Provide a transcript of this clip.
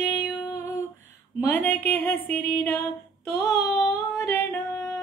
ಮನಕ್ಕೆ ಹಸಿರಿನ ತೋರಣ.